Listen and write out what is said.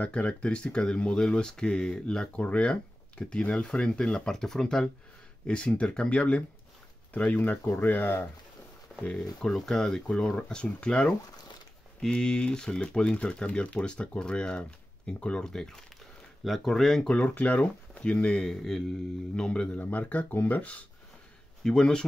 La característica del modelo es que la correa que tiene al frente en la parte frontal es intercambiable. Trae una correa colocada de color azul claro y se le puede intercambiar por esta correa en color negro. La correa en color claro tiene el nombre de la marca, Converse. Y bueno, es